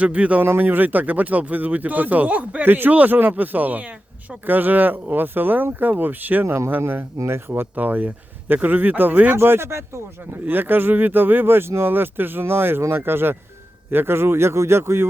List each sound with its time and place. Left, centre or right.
0.0 s speech: right
0.4 s speech: right
9.4 s speech: right
10.4 s speech: right